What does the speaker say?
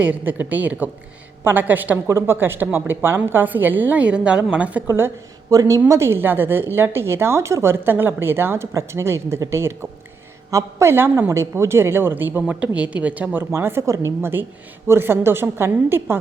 இருந்துக்கிட்டே இருக்கும். பண கஷ்டம், குடும்ப கஷ்டம், அப்படி பணம் காசு எல்லாம் இருந்தாலும் மனசுக்குள்ளே ஒரு நிம்மதி இல்லாதது, இல்லாட்டி ஏதாச்சும் ஒரு வருத்தங்கள், அப்படி ஏதாச்சும் பிரச்சனைகள் இருந்துக்கிட்டே இருக்கும். அப்போ எல்லாம் நம்முடைய பூஜை அறையில் ஒரு தீபம் மட்டும் ஏற்றி வச்சா ஒரு மனசுக்கு ஒரு நிம்மதி, ஒரு சந்தோஷம் கண்டிப்பாக.